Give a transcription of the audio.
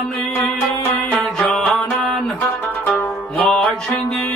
جانان ماجہِ ہٕنٛدِ۔